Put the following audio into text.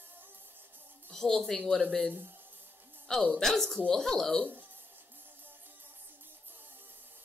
Whole thing would have been. Oh, that was cool. Hello.